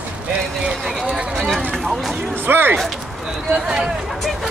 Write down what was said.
Sway!